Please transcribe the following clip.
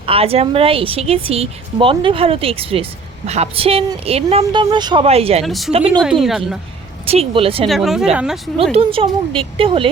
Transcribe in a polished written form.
আজ আমরা এসে গেছি বন্দে ভারত এক্সপ্রেস। ভাবছেন এর নাম তো আমরা সবাই জানি, তবে নতুন কি? ঠিক বলেছেন বন্ধুরা, নতুন চমক দেখতে হলে।